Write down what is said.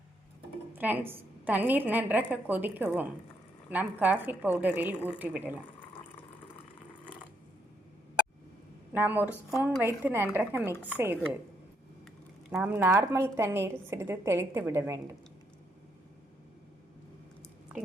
Friends, தண்ணீர் நன்றாக கொதிக்கவும் நாம் காஃபி பவுடரில் ஊற்றிவிடலாம். நாம் ஒரு ஸ்பூன் வைத்து நன்றாக மிக்ஸ் செய்து நாம் நார்மல் தண்ணீர் சிறிது தெளித்து விட வேண்டும்.